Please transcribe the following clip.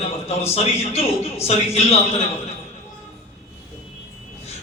ಬರುತ್ತೆ. ಅವರು ಸರಿ ಇದ್ರು ಸರಿ ಇಲ್ಲ ಅಂತಾನೆ ಬರುತ್ತೆ.